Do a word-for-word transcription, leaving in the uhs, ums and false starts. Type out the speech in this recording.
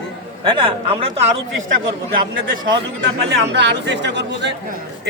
তাই না? আমরা তো আরো চেষ্টা করবো যে আপনাদের সহযোগিতা পেলে আমরা আরো চেষ্টা করবো যে।